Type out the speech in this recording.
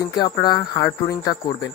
দিনকে আপনারা হার্ড ট্যুরিংটা করবেন।